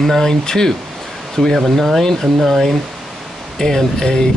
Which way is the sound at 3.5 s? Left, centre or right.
Centre.